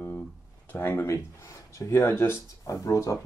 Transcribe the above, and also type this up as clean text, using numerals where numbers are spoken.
hang the meat. So here I brought up